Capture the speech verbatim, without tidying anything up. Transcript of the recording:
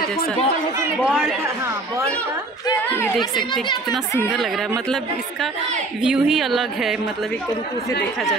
जैसा। बॉल का, हाँ बॉल का। ये देख सकते हैं कितना सुंदर लग रहा है, मतलब इसका व्यू ही अलग है, मतलब एक तरीके से देखा जाए।